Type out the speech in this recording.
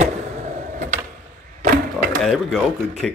Oh, yeah, there we go. Good kick.